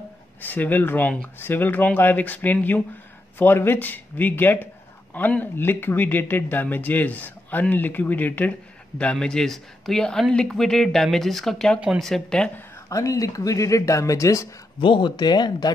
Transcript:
Civil wrong. Civil wrong I have explained you, for which we get unliquidated damages. Unliquidated damages. तो ये unliquidated damages का क्या concept है? Unliquidated damages वो होते हैं।